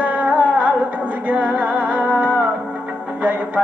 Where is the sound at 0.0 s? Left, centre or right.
Right.